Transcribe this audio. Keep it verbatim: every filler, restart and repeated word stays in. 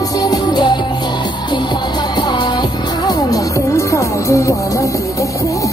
싫은 걸. I'm a queen card, you wanna be the queen.